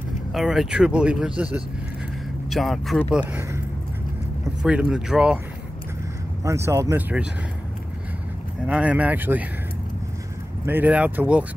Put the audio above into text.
All right, true believers, this is John Kruppa from Freedom to Draw Unsolved Mysteries. And I am actually made it out to Wilkes.